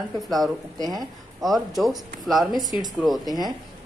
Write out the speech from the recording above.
पे फ्लावर उगते हैं और जो फ्लावर में सीड्स ग्रो होते हैं।